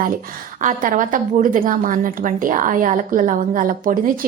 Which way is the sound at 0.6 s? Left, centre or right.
Right.